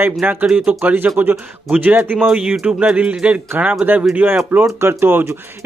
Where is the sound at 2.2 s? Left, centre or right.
Centre.